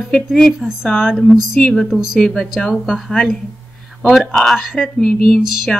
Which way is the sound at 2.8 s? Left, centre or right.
Centre.